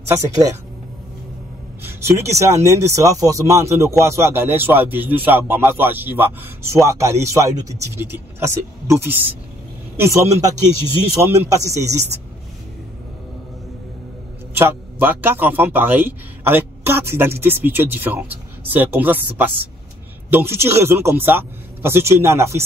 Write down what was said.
Ça, c'est clair. Celui qui sera en Inde sera forcément en train de croire soit à Ganesh, soit à Vishnu, soit à Brahma, soit à Shiva, soit à Kali, soit à une autre divinité. Ça, c'est d'office. Il ne saura même pas qui est Jésus, il ne saura même pas si ça existe. Tu as quatre enfants pareils, avec quatre identités spirituelles différentes. C'est comme ça que ça se passe. Donc, si tu raisonnes comme ça, parce que tu es né en Afrique,